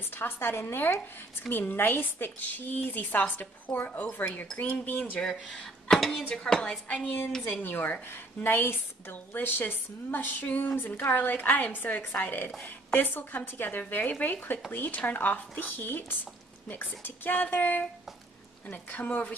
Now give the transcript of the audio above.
Just toss that in there. It's gonna be a nice, thick, cheesy sauce to pour over your green beans, your onions, your caramelized onions, and your nice, delicious mushrooms and garlic. I am so excited. This will come together very, very quickly. Turn off the heat. Mix it together. I'm gonna come over